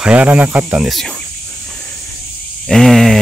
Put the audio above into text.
流行らなかったんですよ。